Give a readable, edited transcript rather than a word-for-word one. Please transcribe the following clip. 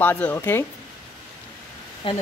Buzzer, okay? And